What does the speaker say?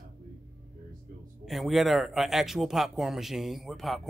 And we got our actual popcorn machine with popcorn.